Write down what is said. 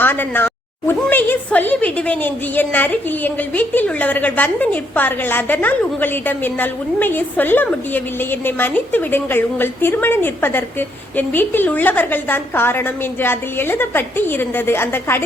நான் உண்மையை சொல்லிவிடுவேன் என்று என் அருகில் எங்கள் வீட்டில் உள்ளவர்கள் வந்து நிற்பார்கள். அதனால் உங்களிடம் என்னால் உண்மையை சொல்ல முடியவில்லை. என்னை மன்னித்து விடுங்கள். உங்கள் திருமணம் நிற்பதற்கு என் வீட்டில் உள்ளவர்கள் தான் காரணம் என்று அதில் எழுதப்பட்டு இருந்தது. அந்த.